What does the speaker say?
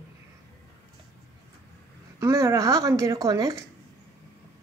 من وراها غنديرو connect.